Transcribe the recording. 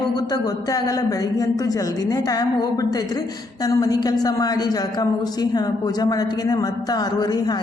ಹೋಗುತ್ತಾ ಗೊತ್ತೇ ಆಗಲ್ಲ. ಬೆಳಿಗ್ಗೆ ಅಂತೂ ಜಲ್ದಿನೇ ಟೈಮ್ ಹೋಗ್ಬಿಡ್ತೈತ್ರಿ. ನಾನು ಮನೆ ಕೆಲಸ ಮಾಡಿ ಜಳಕ ಮುಗಿಸಿ ಪೂಜೆ ಮಾಡೋಟ್ಟಿಗೆ ಮತ್ತೆ 6:30.